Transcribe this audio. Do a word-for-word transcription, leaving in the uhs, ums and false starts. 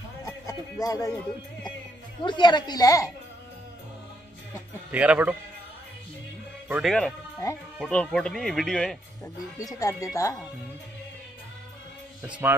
कुर्सियां रखी ले। ठीक है ना फोटो? फोटो ठीक है ना? है? फोटो फोटो नहीं, वीडियो है। तो पीछे कर देता। स्मार्ट।